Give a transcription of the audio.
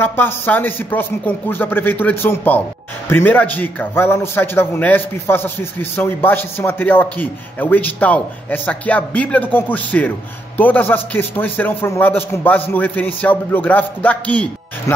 Passar nesse próximo concurso da Prefeitura de São Paulo. Primeira dica, vai lá no site da VUNESP, faça sua inscrição e baixe esse material aqui. É o edital. Essa aqui é a Bíblia do Concurseiro. Todas as questões serão formuladas com base no referencial bibliográfico daqui. Na